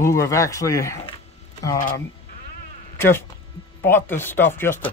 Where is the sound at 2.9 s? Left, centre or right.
Centre.